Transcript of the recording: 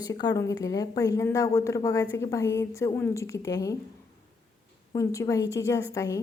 अशी काढून घेतलेली आहे. पहिल्यांदा अगोदर बघायचं की बाहीचं उंची किती आहे. उंची बाहीची जास्त आहे.